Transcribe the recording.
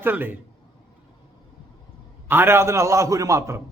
അല്ലേ? ആരാധന അള്ളാഹുവിന് മാത്രം.